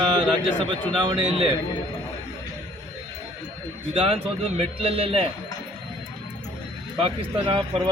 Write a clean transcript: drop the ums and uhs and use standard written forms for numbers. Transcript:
ರಾಜ್ಯಸಭಾ ಚುನಾವಣೆಯಲ್ಲಿ ವಿಧಾನಸೌಧದ ಮೆಟ್ಲಲ್ಲೇ ಪಾಕಿಸ್ತಾನ ಪರವಾಗಿ.